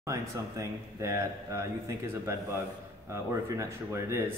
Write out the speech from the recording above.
Find something that you think is a bed bug, or if you're not sure what it is,